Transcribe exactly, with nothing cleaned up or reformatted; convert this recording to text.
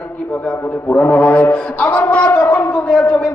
কিভাবে আগুনে পোড়ানো হয়। আমার মা যখন দুনিয়ার জমিন।